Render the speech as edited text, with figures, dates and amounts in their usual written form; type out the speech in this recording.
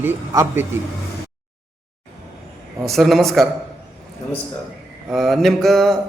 आपबीती. Sir नमस्कार. नमस्कार. नेमकं.